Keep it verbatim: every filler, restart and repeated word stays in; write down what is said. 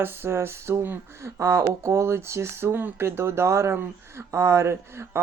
Сум, а, околиці Сум під ударом а,